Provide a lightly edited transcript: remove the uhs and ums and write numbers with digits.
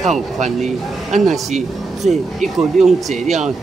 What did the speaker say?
较有权利。啊，若是做一国两制了。